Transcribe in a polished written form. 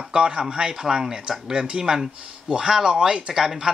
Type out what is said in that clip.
ก็ทำให้พลังเนี่ยจากเดิมที่มันบวก 500 จะกลายเป็น